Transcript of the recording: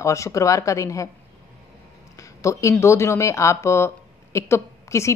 और शुक्रवार का दिन है, तो इन दो दिनों में आप एक तो किसी